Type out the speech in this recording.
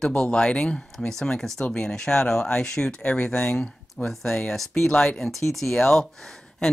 Lighting. I mean, someone can still be in a shadow. I shoot everything with a speed light and TTL. And